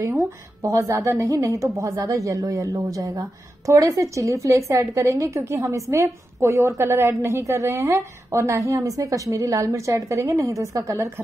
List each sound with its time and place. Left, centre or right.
0.6 s a woman's voice: right